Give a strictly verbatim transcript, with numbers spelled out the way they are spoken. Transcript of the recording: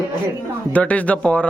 That is the power.